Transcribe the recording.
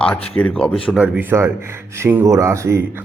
আজকের গবেষণার বিষয় সিংহ রাশি।